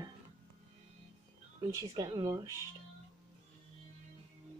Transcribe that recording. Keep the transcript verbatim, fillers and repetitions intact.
And she's getting washed.